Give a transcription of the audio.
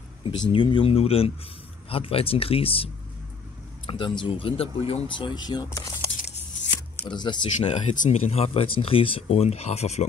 Ein bisschen Yum-Yum-Nudeln, Hartweizengrieß. Und dann so Rinderbouillon-Zeug hier. Das lässt sich schnell erhitzen mit den Hartweizengrieß und Haferflocken.